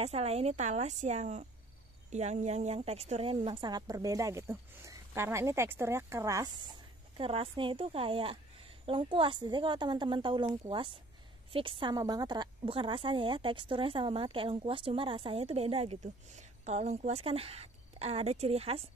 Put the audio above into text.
Salah ini talas yang teksturnya memang sangat berbeda gitu. Karena ini teksturnya keras, kerasnya itu kayak lengkuas. Jadi kalau teman-teman tahu lengkuas, fix sama banget, bukan rasanya ya, teksturnya sama banget kayak lengkuas, cuma rasanya itu beda gitu. Kalau lengkuas kan ada ciri khas.